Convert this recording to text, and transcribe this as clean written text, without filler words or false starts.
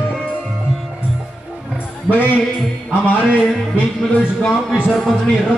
भाई हमारे बीच में तो इस गांव की सरपंचनी।